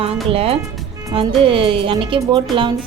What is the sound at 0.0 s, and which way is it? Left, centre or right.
A woman's voice, right.